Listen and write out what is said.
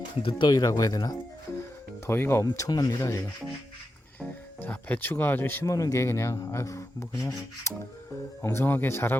늦더위라고 해야 되나? 더위가 엄청납니다 지금. 자, 배추가 아주 심어놓은 게 그냥 아휴 뭐 그냥 엉성하게 자라고.